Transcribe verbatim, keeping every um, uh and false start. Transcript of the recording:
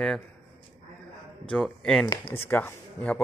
है जो एंड इसका यहाँ पर।